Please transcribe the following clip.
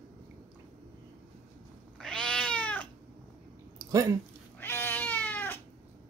Clinton.